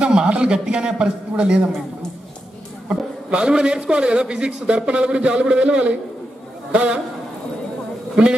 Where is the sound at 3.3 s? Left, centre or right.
Centre.